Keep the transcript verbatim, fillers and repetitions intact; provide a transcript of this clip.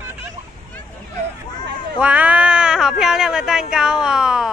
哇，好漂亮的蛋糕哦！